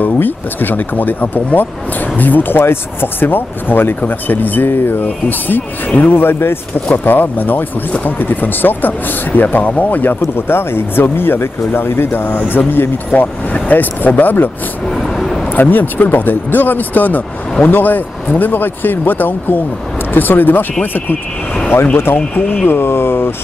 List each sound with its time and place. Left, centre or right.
0.0 s speech: left
2.6 s speech: left
5.9 s speech: left
10.3 s speech: left
14.9 s vehicle: centre
15.5 s speech: left
21.9 s speech: left